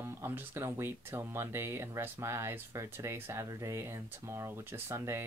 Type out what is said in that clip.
I'm just gonna wait till Monday and rest my eyes for today, Saturday, and tomorrow, which is Sunday.